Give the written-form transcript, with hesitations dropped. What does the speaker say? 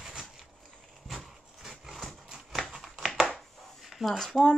That's one.